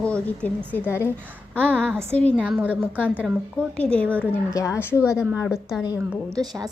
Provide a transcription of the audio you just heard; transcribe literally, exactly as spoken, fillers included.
ಹೋಗಿ ತಿನ್ನಿಸಿದರೆ ಆ ಹಸುವಿನ ಮುಖಾಂತರ ಮುಕ್ಕೋಟಿ ದೇವರು ನಿಮಗೆ ಆಶೀರ್ವಾದ ಮಾಡುತ್ತಾನೆ ಎಂಬುದು ಶಾಸ್ತ್ರ.